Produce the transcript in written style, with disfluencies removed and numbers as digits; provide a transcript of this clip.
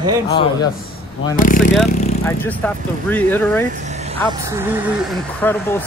Ah, yes. Once again, I just have to reiterate, absolutely incredible.